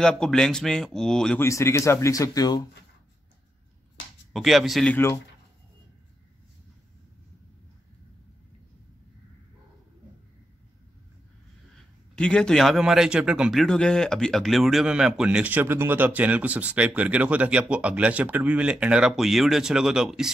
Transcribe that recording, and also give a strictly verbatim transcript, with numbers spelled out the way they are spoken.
आपको ब्लैंक्स में, वो देखो इस तरीके से आप लिख सकते हो। ओके, आप इसे लिख लो। ठीक है, तो यहाँ पे हमारा ये चैप्टर कंप्लीट हो गया है। अभी अगले वीडियो में मैं आपको नेक्स्ट चैप्टर दूंगा, तो आप चैनल को सब्सक्राइब करके रखो ताकि आपको अगला चैप्टर भी मिले। एंड अगर आपको ये वीडियो अच्छा लगा तो आप इस।